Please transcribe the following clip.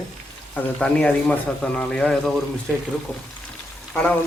அது தண்ணி அதிகமாக சேர்த்தனாலையோ ஏதோ ஒரு மிஸ்டேக் இருக்கும். ஆனால் வந்து.